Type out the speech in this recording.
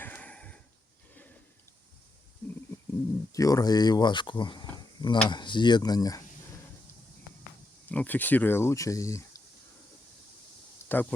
Дергає і важко на з'єднання. Ну, фіксує лучше і так.